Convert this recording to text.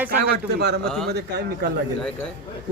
काय वाटतं, बारामतीमध्ये काय निकाल लागेल? काय काय?